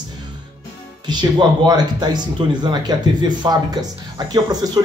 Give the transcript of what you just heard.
Que chegou agora, que está aí sintonizando aqui a TV Fábricas. Aqui é o professor